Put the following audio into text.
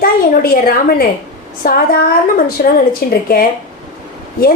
தான் என்னுடைய ராமனை சாதாரண மனுஷனா நினைச்சிட்டு இருக்க.